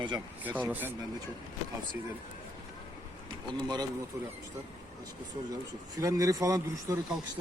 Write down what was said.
Hocam. Gerçekten ben de çok tavsiye ederim. 10 numara bir motor yapmışlar. Başka soracağım şey. Frenleri falan, duruşları, kalkışları.